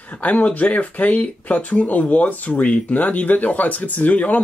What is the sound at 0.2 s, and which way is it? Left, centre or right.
Speech, left.